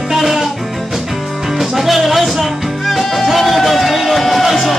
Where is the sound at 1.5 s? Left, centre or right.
Centre.